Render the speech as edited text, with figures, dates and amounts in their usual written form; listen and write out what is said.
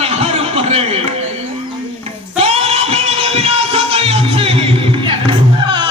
ରୂପରେ ତୋର ପ୍ରାଣକୁ ବିନାଶ କରିଅଛି।